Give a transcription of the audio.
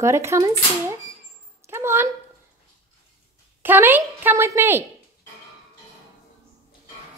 Got to come and see it. Come on. Coming? Come with me.